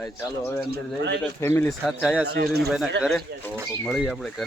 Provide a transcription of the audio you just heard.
ચાલો હવે અંદર જઈ, બધા ફેમિલી સાથે આવ્યા છીએ અરવિંદભાઈના ઘરે, તો મળીએ આપણે ઘરે.